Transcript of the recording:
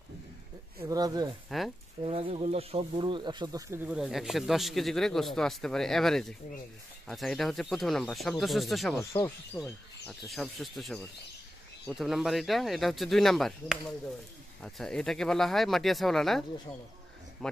এভারেজে? হ্যাঁ, এভারেজে গুলো সব গরু 110 কেজি করে আসবে। 110 কেজি করে গোস্ত আসতে পারে এভারেজে। আচ্ছা, এটা হচ্ছে প্রথম নাম্বার। সব তো সুস্থ সবল? সব সুস্থ ভাই। আচ্ছা, সব সুস্থ সবল। প্রথম নাম্বার এটা। এটা হচ্ছে দুই নাম্বার। দুই নাম্বার এটা ভাই। আচ্ছা, এটাকে বলা হয় মাটিয়া ছাওলা না?